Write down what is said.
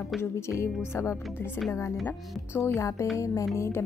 आपको जो भी चाहिए वो सब आप उधर से लगा लेना। तो यहाँ पे मैंने।